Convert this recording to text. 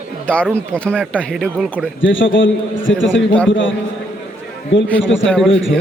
দারুণ প্রথমে একটা হেডে গোল করে যে সকল স্বেচ্ছাসেবী বন্ধুরা গোল পোস্টের সাইডে রয়েছে।